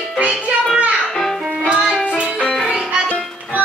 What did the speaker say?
Big jump around. 1, 2, 3. Again.